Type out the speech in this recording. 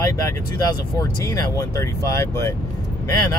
Fight back in 2014 at 135, but man, that